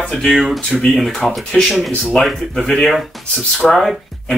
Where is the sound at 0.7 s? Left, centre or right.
Centre.